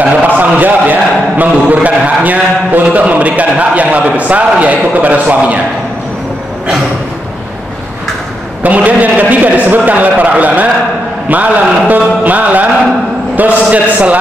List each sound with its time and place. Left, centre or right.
0.0 s a sound: right
1.7 s a man's voice: right
8.6 s a man's voice: right